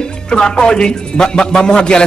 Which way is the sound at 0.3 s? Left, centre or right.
Left.